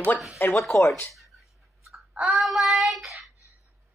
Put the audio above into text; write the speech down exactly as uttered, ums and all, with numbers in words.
What and what chords? Um, like.